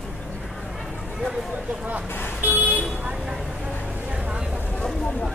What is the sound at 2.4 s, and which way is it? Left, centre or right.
Speech, right.